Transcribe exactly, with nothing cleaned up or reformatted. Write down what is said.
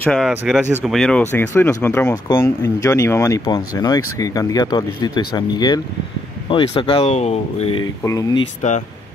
Muchas gracias, compañeros en estudio. Nos encontramos con Johnny Mamani Ponce, ¿no? Ex candidato al distrito de San Miguel, ¿no? Destacado eh, columnista.